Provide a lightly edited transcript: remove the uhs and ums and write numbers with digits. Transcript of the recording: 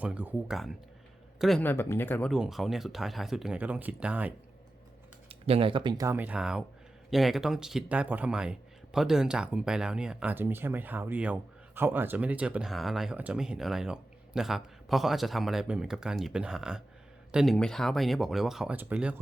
คนคือคู่กัน ก็เลยทำนายแบบนี้นะกันว่าดวงของเขาเนี่ยสุดท้ายท้ายสุดยังไงก็ต้องคิดได้ ยังไงก็เป็นก้าวไม้เท้า ยังไงก็ต้องคิดได้เพราะทำไม เพราะเดินจากคุณไปแล้วเนี่ยอาจจะมีแค่ไม้เท้าเดียว เขาอาจจะไม่ได้เจอปัญหาอะไร เขาอาจจะไม่เห็นอะไรหรอกนะครับ เพราะเขาอาจจะทำอะไรไปเหมือนกับการหนีปัญหา แต่หนึ่งไม้เท้าใบนี้บอกเลยว่าเขาอาจจะไปเลือก